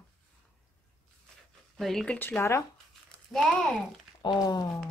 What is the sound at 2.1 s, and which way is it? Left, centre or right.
Speech, left.